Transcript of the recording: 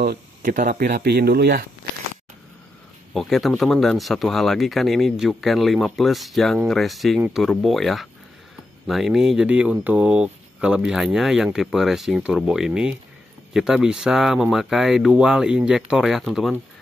Kita rapi-rapihin dulu ya. Oke teman-teman, dan satu hal lagi kan ini Juken 5 Plus yang racing turbo ya. Nah ini jadi untuk kelebihannya yang tipe racing turbo ini kita bisa memakai dual injektor ya teman-teman.